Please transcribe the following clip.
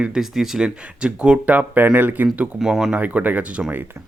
নির্দেশ দিয়েছিলেন যে গোটা প্যানেল কিন্তু মহামান্য হাইকোর্টের কাছে জমা দিতে।